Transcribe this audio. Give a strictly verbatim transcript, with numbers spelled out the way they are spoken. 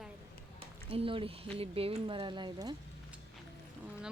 ಇಲ್ಲಿ ನೋಡಿ, ಇಲ್ಲಿ ಬೇವಿನ ಮರ ಎಲ್ಲ ಇದೆ. ನಮ್ಮ.